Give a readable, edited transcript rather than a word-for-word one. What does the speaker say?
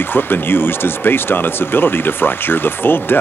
Equipment used is based on its ability to fracture the full depth.